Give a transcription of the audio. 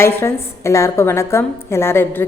Hi friends, எல்லாருக்கும் வணக்கம். எல்லோரும் எப்படி?